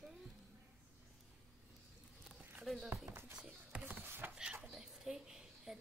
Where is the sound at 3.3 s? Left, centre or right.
Centre.